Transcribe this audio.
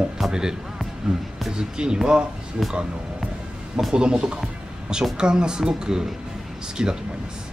食べれる。でズッキーニはすごくまあ、子供とか食感がすごく好きだと思います。